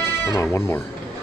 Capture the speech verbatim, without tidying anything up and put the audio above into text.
Come on, one more.